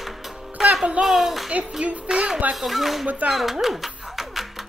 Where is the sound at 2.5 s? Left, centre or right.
Centre.